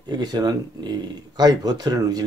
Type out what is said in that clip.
여기서는 이 가위 버튼을.